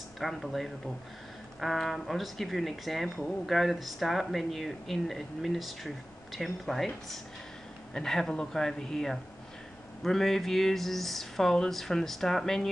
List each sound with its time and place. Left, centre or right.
0.2 s speech: centre
7.9 s speech: centre